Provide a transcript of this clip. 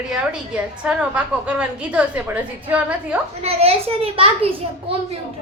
આવડી ગયા. છનો પાકો કરવાનો કીધો છે, પણ હજી થયો નથી હો. અને રેશની બાકી છે કોમ્પ્યુટર.